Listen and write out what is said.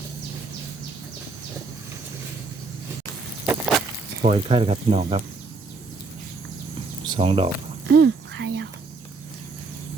ปล่อยไข่เลยครับพี่น้องครับ สองดอก ขายาว